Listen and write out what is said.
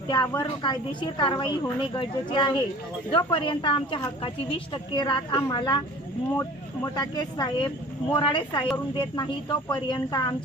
त्यावर कायदेशीर कारवाई होणे गरजेचे आहे. जोपर्यंत आमच्या हक्काची 20% राख आम्हाला मोटाके साहेब, मोराडे साहेब करून देत नाही, तोपर्यंत आमच्या.